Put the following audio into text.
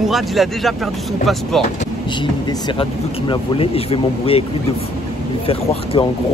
Mourad, il a déjà perdu son passeport. J'ai une idée, c'est Radugo qui me l'a volé et je vais m'embrouiller avec lui de fou. Lui faire croire qu'en gros,